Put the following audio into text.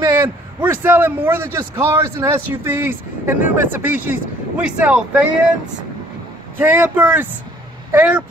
Man, we're selling more than just cars and SUVs and new Mitsubishis. We sell vans, campers, airplanes.